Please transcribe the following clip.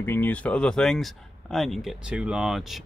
Being used for other things, and you can get two large.